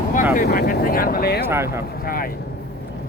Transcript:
เพราะว่าเคยผ่านการใช้งานมาแล้ว ใช่ครับ ใช่